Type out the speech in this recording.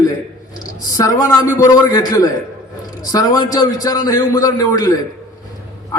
आहे. सर्वांना आम्ही बरोबर घेतलेलं आहे. सर्वांच्या विचारांना हे उमेदवार निवडलेले आहेत.